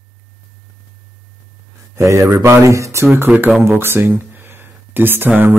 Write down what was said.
Hey everybody, to a quick unboxing. This time